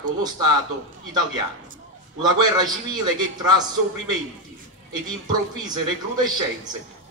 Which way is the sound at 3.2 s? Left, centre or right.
Centre.